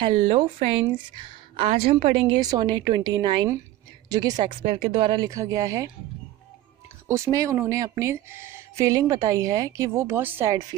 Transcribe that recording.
Hello friends, आज हम पढ़ेंगे सोनेट 29 जो कि शेक्सपियर के द्वारा लिखा गया है। उसमें उन्होंने अपनी फीलिंग बताई है कि वो बहुत सैड फील।